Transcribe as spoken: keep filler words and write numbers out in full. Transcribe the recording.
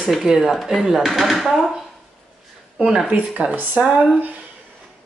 Se queda en la tapa, una pizca de sal.